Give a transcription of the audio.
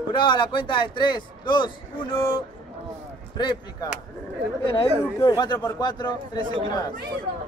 Jurado a la cuenta de 3, 2, 1. Réplica. 4x4, 3 segundos.